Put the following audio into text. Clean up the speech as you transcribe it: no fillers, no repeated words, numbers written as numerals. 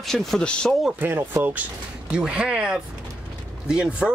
Option for the solar panel, folks, you have the inverter.